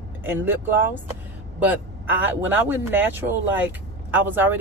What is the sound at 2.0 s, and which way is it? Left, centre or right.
A man's voice, centre.